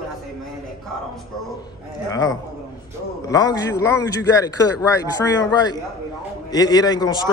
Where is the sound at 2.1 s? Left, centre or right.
Centre.